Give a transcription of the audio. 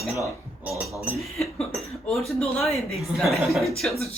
Lira. O azalmış. Orçun dolar endeksler çalışıyor.